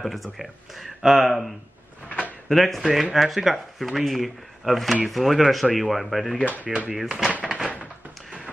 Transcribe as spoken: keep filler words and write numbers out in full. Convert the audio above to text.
But it's okay. Um, the next thing, I actually got three of these. I'm only gonna show you one, but I did get three of these.